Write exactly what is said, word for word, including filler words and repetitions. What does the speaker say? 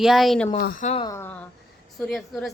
સૂર્યાય નમઃ. સૂર્ય સૂરજ.